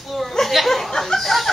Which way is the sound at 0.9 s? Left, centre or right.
Centre.